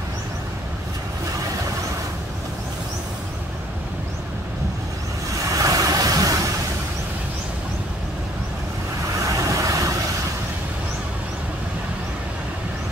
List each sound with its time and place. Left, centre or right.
5.5 s vehicle: right
9.3 s vehicle: right